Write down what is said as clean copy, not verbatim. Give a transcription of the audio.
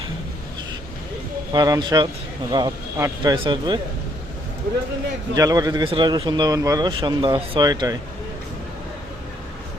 ফারহান 7 রাত 8টায় ছাড়বে। ঝালকাঠির দিকে ছেড়ে আসবে সুন্দরবন 12 সন্ধ্যা 6টায়।